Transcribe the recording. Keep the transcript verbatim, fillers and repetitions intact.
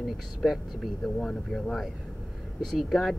Expect to be the one of your life. You see, God